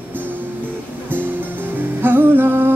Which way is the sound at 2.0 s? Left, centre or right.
Right.